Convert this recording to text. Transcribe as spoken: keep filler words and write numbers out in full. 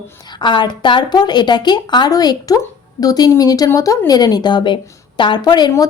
আর তারপর এটাকে আরও একটু দু তিন মিনিটের মতো নেড়ে নিতে হবে। তারপর এর মধ্যে।